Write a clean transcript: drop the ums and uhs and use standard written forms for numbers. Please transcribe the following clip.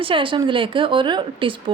ശേഷം ഇതിലേക്ക് 1 ടീസ്പൂൺ.